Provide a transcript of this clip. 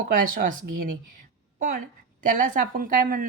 मोकळा श्वास घेणे. पण त्यालाच आपण काय म्हणणार?